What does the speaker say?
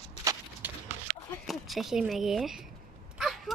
Çəkək Məgiyə.